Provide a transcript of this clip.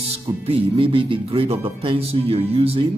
Could be maybe the grade of the pencil you're using.